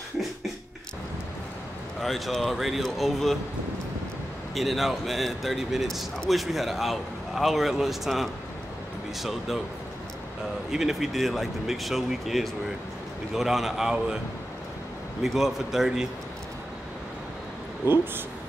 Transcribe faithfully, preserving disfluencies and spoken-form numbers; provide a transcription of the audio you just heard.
All right, y'all, radio over. In and out, man, thirty minutes. I wish we had an hour. An hour at lunchtime would be so dope. Uh, even if we did like the mix show weekends where we go down an hour, we go up for thirty. Oops.